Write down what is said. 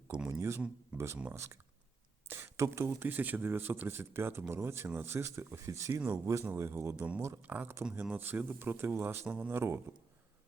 Комунізм без маски. Тобто у 1935 році нацисти офіційно визнали Голодомор актом геноциду проти власного народу.